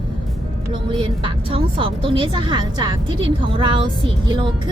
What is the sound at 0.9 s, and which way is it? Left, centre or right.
A woman's voice, right.